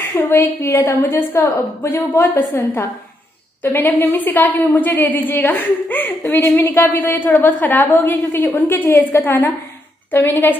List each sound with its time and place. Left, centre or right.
0.3 s a woman's voice: left
1.0 s a woman's voice: left